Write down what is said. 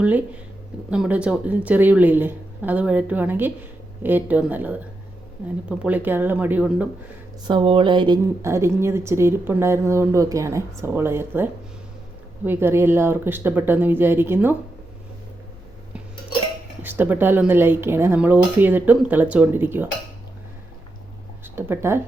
ഉള്ളി, നമ്മുടെ ചെറിയ ഉള്ളിയില്ലേ, അത് വഴറ്റുവാണെങ്കിൽ ഏറ്റവും നല്ലത്. ഞാനിപ്പോൾ പൊളിക്കാനുള്ള മടി കൊണ്ടും സവോള അരിഞ്ഞത് ഇച്ചിരി ഇരിപ്പുണ്ടായിരുന്നത് കൊണ്ടുമൊക്കെയാണ് സവോള ചേർത്തത്. അപ്പോൾ ഈ കറി എല്ലാവർക്കും ഇഷ്ടപ്പെട്ടെന്ന് വിചാരിക്കുന്നു. ഇഷ്ടപ്പെട്ടാലൊന്ന് ലൈക്ക് ചെയ്യണേ. നമ്മൾ ഓഫ് ചെയ്തിട്ടും തിളച്ചുകൊണ്ടിരിക്കുക. ഇഷ്ടപ്പെട്ടാൽ.